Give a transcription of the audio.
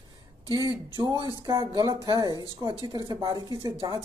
कि जो इसका गलत है इसको अच्छी तरह से बारीकी से जांच।